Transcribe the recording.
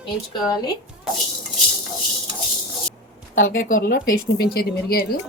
వేయించుకోవాలి. తలకాయ కూరలో టేస్ట్ని పెంచేది మిరియాలు.